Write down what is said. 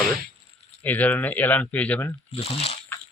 এই ধরনের এলান পেয়ে যাবেন, দেখুন।